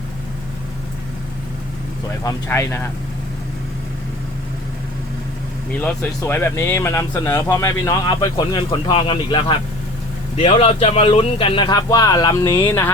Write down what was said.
สวยพร้อมใช้นะฮะ มีรถสวยๆแบบนี้มานำเสนอพ่อแม่พี่น้องเอาไปขนเงินขนทองกันอีกแล้วครับ เดี๋ยวเราจะมาลุ้นกันนะครับว่าลำนี้นะฮะ